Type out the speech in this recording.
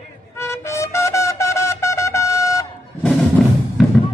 (no speech)